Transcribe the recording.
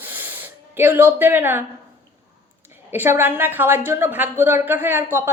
কেউ লোভ দেবে না, এসব রান্না খাওয়ার জন্য ভাগ্য দরকার হয় আর কপাল।